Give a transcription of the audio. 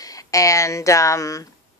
And